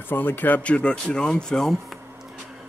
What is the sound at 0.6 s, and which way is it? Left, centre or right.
Speech, left.